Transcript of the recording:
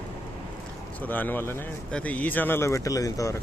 So దానివల్లనే అయితే ఈ ఛానల్లో పెట్టలేదు ఇంతవరకు.